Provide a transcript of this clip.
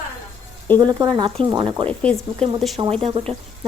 এগুলোকে ওরা নাথিং মনে করে। ফেসবুকের মধ্যে সময় দেওয়া ওটা।